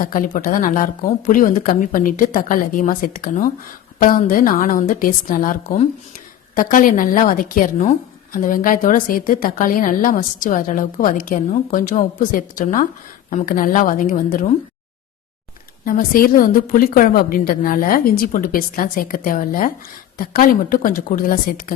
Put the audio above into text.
தக்காளி போட்டால் தான் நல்லாயிருக்கும். புளி வந்து கம்மி பண்ணிவிட்டு தக்காளி அதிகமாக சேர்த்துக்கணும். அப்போ தான் வந்து நாணம் வந்து டேஸ்ட் நல்லாயிருக்கும். தக்காளியை நல்லா வதக்கிடணும். அந்த வெங்காயத்தோடு சேர்த்து தக்காளியை நல்லா மசிச்சு வர அளவுக்கு வதக்கிடணும். கொஞ்சமாக உப்பு சேர்த்துட்டோம்னா நமக்கு நல்லா வதங்கி வந்துடும். நம்ம செய்கிறது வந்து புளிக்குழம்பு அப்படின்றதுனால இஞ்சி பூண்டு பேஸ்ட்லாம் சேர்க்க தேவையில்ல. தக்காளி மட்டும் கொஞ்சம் கூடுதலாக சேர்த்துக்கோங்க.